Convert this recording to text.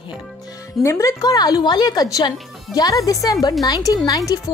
हैं। निमरत कौर आहलूवालिया का जन्म 11 दिसंबर 1994।